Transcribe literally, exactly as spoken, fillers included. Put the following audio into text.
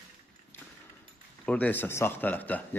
Burada isə sağ tərəfdə.